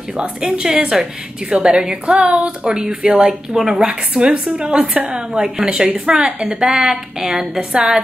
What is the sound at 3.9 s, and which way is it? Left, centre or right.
A woman's voice, centre.